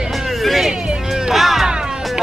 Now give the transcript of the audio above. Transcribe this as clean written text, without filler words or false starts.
6, 5.